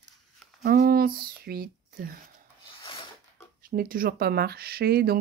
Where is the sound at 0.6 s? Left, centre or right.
Right.